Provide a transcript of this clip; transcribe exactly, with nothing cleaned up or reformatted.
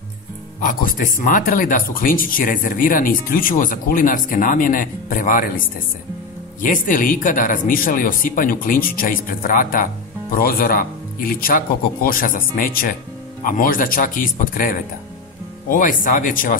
Ako ste smatrali da su klinčići rezervirani isključivo za kulinarske namjene, prevarili ste se. Jeste li ikada razmišljali o sipanju klinčića ispred vrata, prozora ili čak oko koša za smeće, a možda čak i ispod kreveta? Ovaj savjet će vas